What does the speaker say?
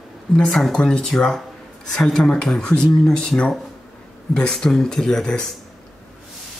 皆さんこんにちは。埼玉県ふじみ野市のベストインテリアです。